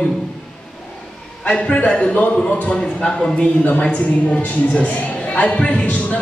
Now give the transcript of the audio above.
You. I pray that the Lord will not turn his back on me in the mighty name of Jesus. I pray he should never.